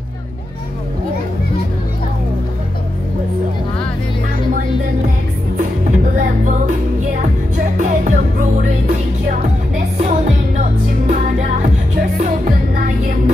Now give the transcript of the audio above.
I'm on the next level, yeah. 절대적 룰을 지켜. 내 손을 놓지 마라. 결속은 나의.